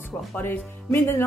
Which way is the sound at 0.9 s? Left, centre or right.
Left.